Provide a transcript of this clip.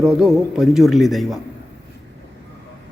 ಇರೋದು ಪಂಜುರ್ಲಿ ದೈವ.